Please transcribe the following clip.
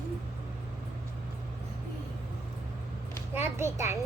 Rabbit.